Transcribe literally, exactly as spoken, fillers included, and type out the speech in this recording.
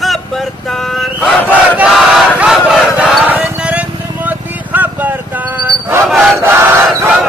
खबरदार खबरदार खबरदार, नरेंद्र मोदी खबरदार खबरदार।